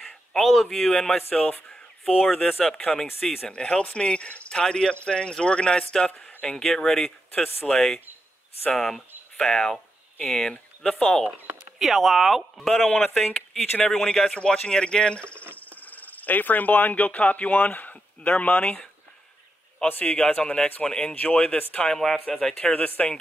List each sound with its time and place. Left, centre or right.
0.3 s speech: centre
1.7 s a sound: centre
2.6 s speech: centre
11.8 s speech: centre; by 15.4 s left
15.8 s speech: left
20.0 s a man's voice: centre
21.1 s a man's voice: left
21.8 s a man's voice: centre; by 23.1 s left